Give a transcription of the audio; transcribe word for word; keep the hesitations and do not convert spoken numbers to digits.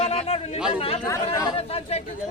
నాలుగు.